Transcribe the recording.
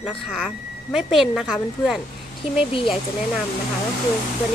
นะคะ ไม่เป็นนะคะเพื่อนๆที่แม่บีอยากจะแนะนำนะคะ ก็คือตัว